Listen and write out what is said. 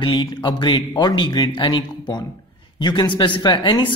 Delete, upgrade or degrade any coupon. You can specify any